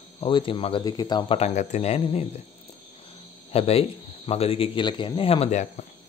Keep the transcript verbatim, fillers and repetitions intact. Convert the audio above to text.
ඔව් ඉතින් මග දෙකේ තාම පටන් ගත්තේ නෑනේ නේද? හැබැයි මග දිගේ කියලා කියන්නේ හැම දෙයක්ම.